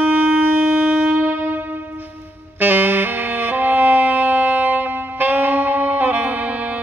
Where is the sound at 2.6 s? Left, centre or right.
Right.